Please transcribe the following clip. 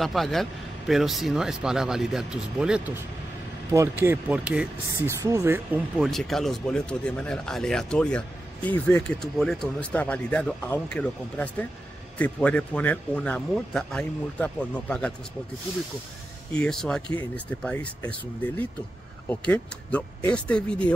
Pagar, pero si no es para validar tus boletos. ¿Por qué? Porque si sube un policía, checa los boletos de manera aleatoria y ve que tu boleto no está validado, aunque lo compraste, te puede poner una multa. Hay multa por no pagar transporte público. Y eso aquí en este país es un delito. ¿Ok? Este video.